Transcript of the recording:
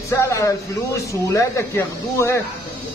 سأل على الفلوس وولادك ياخدوها.